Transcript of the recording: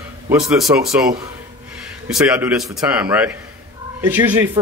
What's the, so you say I do this for time, right? It's usually for